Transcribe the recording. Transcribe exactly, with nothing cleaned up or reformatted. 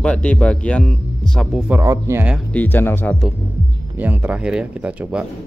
Di bagian subwoofer outnya ya, di channel satu. Ini yang terakhir ya, kita coba.